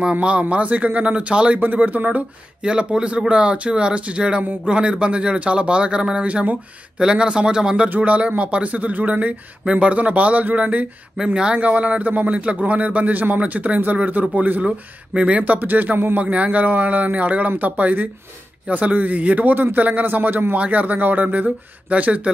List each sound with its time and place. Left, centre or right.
0.0 s speech: right
1.6 s a man's voice: right
2.6 s speech: centre
7.9 s a man's voice: right
15.1 s a man's voice: right
16.2 s a man's voice: right